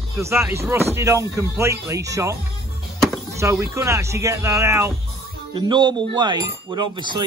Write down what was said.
Because that is rusted on completely, shock. So we couldn't actually get that out. The normal way would obviously